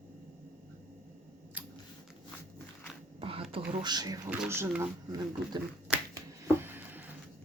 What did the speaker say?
Багато грошей вложено, не будемо.